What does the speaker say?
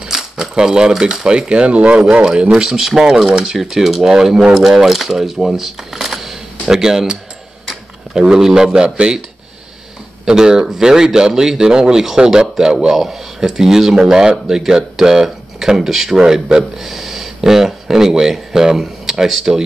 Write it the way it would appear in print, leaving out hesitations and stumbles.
I've caught a lot of big pike and a lot of walleye, and there's some smaller ones here too. Walleye, more walleye-sized ones. Again, I really love that bait. They're very deadly. They don't really hold up that well. If you use them a lot, they get kind of destroyed. But yeah, anyway, I still